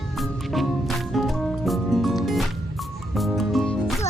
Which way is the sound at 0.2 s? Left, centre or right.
Centre.